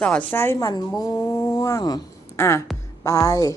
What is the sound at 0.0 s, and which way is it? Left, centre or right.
Speech, centre.